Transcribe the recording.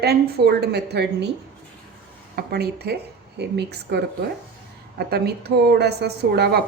And fold मेथडनी आपण इथे हे मिक्स करतोय. आता मी थोडासा सोडा.